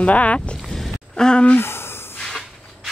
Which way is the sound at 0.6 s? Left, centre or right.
Centre.